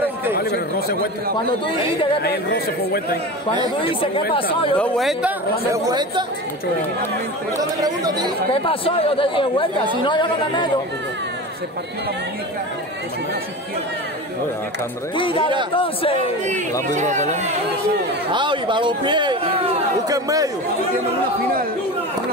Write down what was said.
Vale, pero el roce vuelta. Cuando tú dijiste que ahí el roce fue vuelta ahí. Cuando tú dices qué pasó, yo ¿Fue vuelta? ¿Fue vuelta? Yo te pregunto a ti. ¿Qué pasó? Yo te dije vuelta, si no yo no me meto. Se partió la muñeca de su brazo izquierdo. Quítalo entonces. El árbitro de pelón. Ay, para los pies. Busca en medio. Una final.